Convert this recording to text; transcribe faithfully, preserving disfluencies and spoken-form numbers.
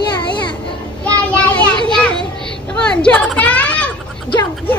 Yeah, yeah. Yeah, yeah, yeah, yeah. Come on, jump. Jump.